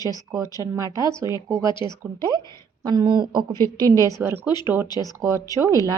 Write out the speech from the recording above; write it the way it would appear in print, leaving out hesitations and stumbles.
చేసుకోవచ్చు అనమాట. సో ఎక్కువగా చేసుకుంటే మనము ఒక 15 డేస్ వరకు స్టోర్ చేసుకోవచ్చు. ఇలా.